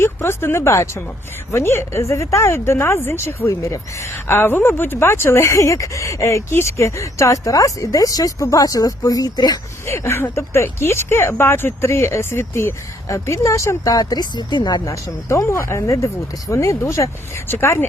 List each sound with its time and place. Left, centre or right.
0.0 s a woman's voice: left
9.8 s a woman's voice: left
14.0 s speech: left
14.8 s a woman's voice: left